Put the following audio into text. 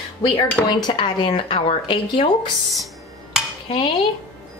We are going to add in our egg yolks, okay?